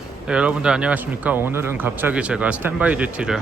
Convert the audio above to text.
네, 여러분들 안녕하십니까. 오늘은 갑자기 제가 standby duty를